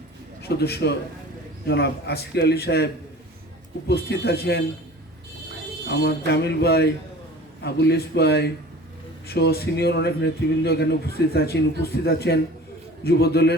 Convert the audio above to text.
সদস্য জনাব আসকির আলী সাহেব উপস্থিত আছেন, আমার জামিল ভাই, আবুল ভাই সহ সিনিয়র অনেক নেতৃবৃন্দ এখানে উপস্থিত আছেন যুবদলের।